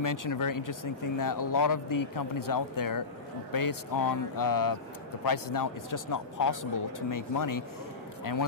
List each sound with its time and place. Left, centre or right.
0.0 s speech: left